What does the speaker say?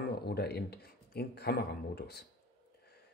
Oder eben in Kameramodus.